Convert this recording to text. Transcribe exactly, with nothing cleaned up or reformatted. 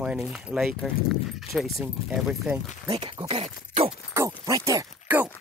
Twenty Laker chasing everything. Laker, go get it. Go, go, right there. Go.